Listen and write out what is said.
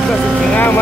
Ngam.